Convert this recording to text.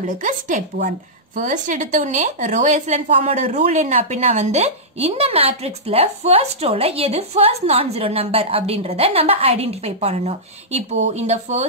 நம்மளுக்கு step 1. First எடுத்த உடனே ரோ எஸ்லன் ஃபார்மோட ரூல் என்ன அப்படின்னா வந்து இந்த மேட்ரிக்ஸ்ல ஃபர்ஸ்ட் ரோல எது ஃபர்ஸ்ட் நான் ஜீரோ நம்பர் அப்படின்றத நம்ம ஐடென்டிஃபை பண்ணணும். இப்போ இந்த ஃபர்ஸ்ட்